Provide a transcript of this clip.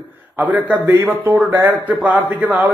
അവരൊക്കെ ദൈവത്തോട് ഡയറക്റ്റ് പ്രാർത്ഥിക്കുന്ന ആളുകൾ.